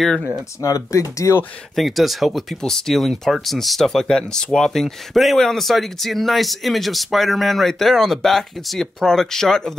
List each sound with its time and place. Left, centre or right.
0.6 s speech: left
1.8 s speech: centre
4.0 s speech: centre